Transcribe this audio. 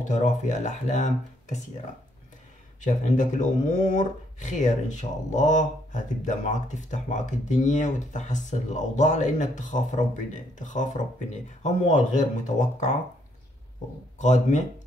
تراه في الأحلام كثيرا. شايف عندك الأمور خير إن شاء الله، هتبدأ معك تفتح معك الدنيا وتتحسن الأوضاع، لأنك تخاف ربنا، تخاف ربنا. أموال غير متوقعة قادمة.